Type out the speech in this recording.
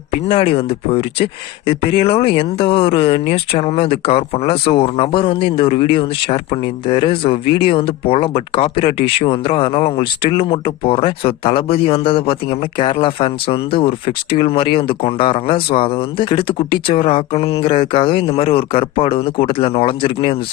பின்னாடி வந்து போயிருச்சு. இது பெரிய அளவில் எந்த ஒரு நியூஸ் சேனலுமே வந்து கவர் பண்ணல. ஸோ ஒரு நபர் வந்து இந்த ஒரு வீடியோ வந்து ஷேர் பண்ணியிருந்தாரு. ஸோ வீடியோ வந்து போடலாம், but copyright issue வந்துடும். அதனால உங்களுக்கு ஸ்டில்லு மட்டும் போடுறேன். ஸோ தளபதி வந்ததை பார்த்தீங்க அப்படின்னா கேரளா ஃபேன்ஸ் வந்து ஒரு ஃபெஸ்டிவல் மாதிரியே வந்து கொண்டாடுறாங்க. ஸோ அதை வந்து கெடுத்து குட்டிச்சவர் ஆக்கணுங்கிறதுக்காகவே இந்த மாதிரி ஒரு கருப்பாடு வந்து கூட்டத்தில் நுழைஞ்சிருக்குன்னே வந்து.